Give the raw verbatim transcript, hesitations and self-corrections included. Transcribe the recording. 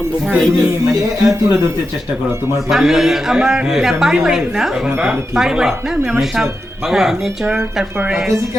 তুমি মানে কি তুলে ধরতে চেষ্টা করো তোমার আমি আমার না, পারিবারিক না, না, তাহলে কি? পারিবারিক না, আমি আমার সব Nature. হ্যাঁ, নেচার, তারপরে।